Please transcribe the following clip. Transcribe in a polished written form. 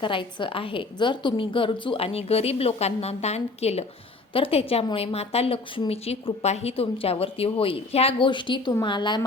करायचं आहे. जर तुम्ही गरजू आणि गरीब लोकांना दान केलं तर त्याच्यामुळे माता लक्ष्मीची कृपाही तुमच्यावरती होईल. ह्या गोष्टी तुम्हाला.